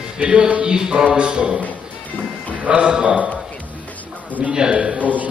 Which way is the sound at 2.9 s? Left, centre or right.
Right.